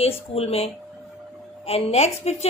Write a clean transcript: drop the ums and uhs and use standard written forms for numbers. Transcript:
School में। And next picture.